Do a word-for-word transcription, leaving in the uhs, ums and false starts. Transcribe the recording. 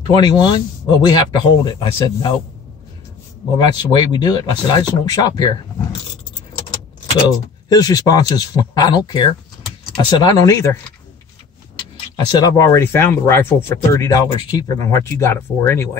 twenty-one? Well, we have to hold it. I said, no. Well, that's the way we do it. I said, I just won't shop here. So his response is, well, I don't care. I said, I don't either. I said, I've already found the rifle for thirty dollars cheaper than what you got it for anyway.